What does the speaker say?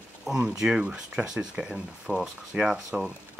Undue stress is getting forced because they are so